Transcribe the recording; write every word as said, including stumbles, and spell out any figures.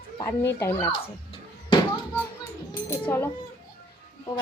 পাঁচ minute time লাগছে। তো চলো।